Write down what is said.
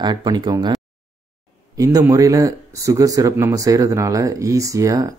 Add பண்ணிக்கோங்க. இந்த முறையில் சுகர் சிரப் நம்ம செய்கிறதுனால ஈஸியாக